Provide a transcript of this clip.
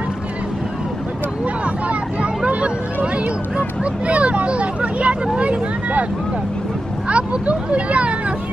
А бутылку я ношу.